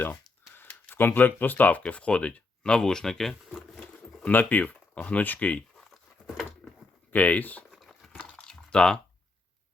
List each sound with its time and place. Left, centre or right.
0.9 s speech: left
1.8 s speech: left; by 4.2 s centre
4.3 s speech: left
4.7 s speech: left
5.9 s a sound: centre
7.1 s speech: left
7.7 s a sound: centre
8.4 s typing: centre